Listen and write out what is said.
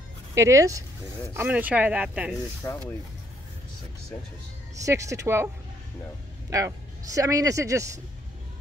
It is? It is. I'm going to try that then. It is probably 6 inches. 6 to 12? No. Oh. So, I mean, is it just...